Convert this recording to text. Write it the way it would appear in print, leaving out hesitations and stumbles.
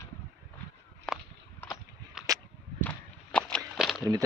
तर मित्र.